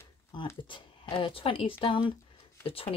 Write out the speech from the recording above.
All right, the 20's done, the 20.